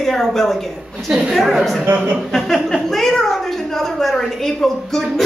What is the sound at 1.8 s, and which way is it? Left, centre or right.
Speech, right.